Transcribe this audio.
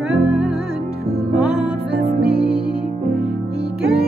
Friend who loveth me. He gave.